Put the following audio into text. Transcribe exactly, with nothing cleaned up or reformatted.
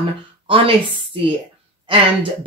Honesty and.